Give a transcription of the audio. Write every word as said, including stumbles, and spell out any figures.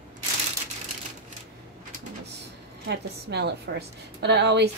I just had to smell it first, but I always